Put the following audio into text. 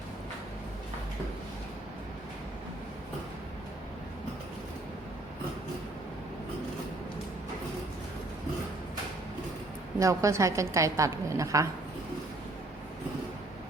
เราก็ใช้กรรไกรตัดเลยนะคะ